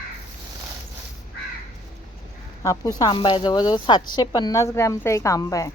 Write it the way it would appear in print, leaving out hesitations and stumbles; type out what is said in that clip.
हापूस आंबा आहे, जवळजवळ 750 ग्रॅमचा एक आंबा आहे.